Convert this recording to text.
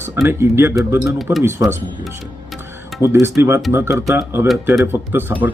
અને ઇન્ડિયા ગઠબંધન ઉપર વિશ્વાસ મૂક્યો છે. હું દેશની વાત ન કરતા હવે અત્યારે ફક્ત સાબરકાંઠા.